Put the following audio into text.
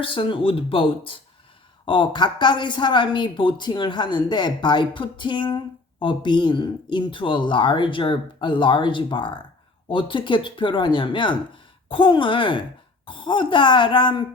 Person would vote. 각각의 사람이 voting을 하는데 by putting a bean into a large bar. 어떻게 투표를 하냐면 콩을 커다란